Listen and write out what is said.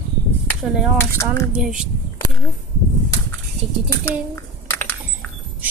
Şöyle yavaştan geçtim. Tik tik tik tik.